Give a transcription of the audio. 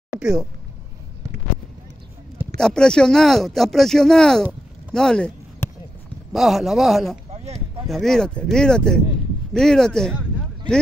Rápido. Está presionado, está presionado. Dale. Bájala, bájala. Ya, vírate, vírate, vírate.